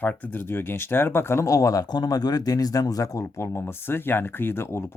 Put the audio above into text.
Farklıdır diyor gençler. Bakalım ovalar. Konuma göre denizden uzak olup olmaması, yani kıyıda olup